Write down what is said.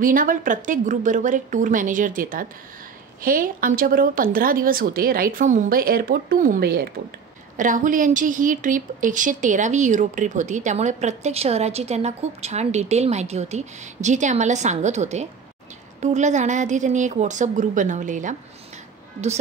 वीणा world प्रत्येक ग्रुपबरोबर एक tour manager देतात. हे आमच्याबरोबर 15 दिवस होते, right from Mumbai airport to Mumbai airport. Rahul यांची ही ट्रिप 113वी युरोप ट्रिप होती, त्यामुळे प्रत्येक शहराची त्यांना खूप छान डिटेल माहिती होती, जी ते आम्हाला सांगत होते. टूरला जाण्याआधी त्यांनी एक व्हॉट्सअप ग्रुप बनवलेला. दुसरा.